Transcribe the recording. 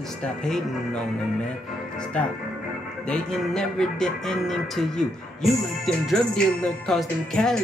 Stop hating on them, man. Stop. They ain't never did anything to you. You like them drug dealer cause them cattle.